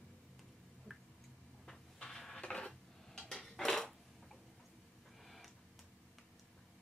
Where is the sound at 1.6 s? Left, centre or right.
Centre.